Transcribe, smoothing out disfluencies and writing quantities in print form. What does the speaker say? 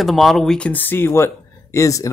At the model, we can see what is an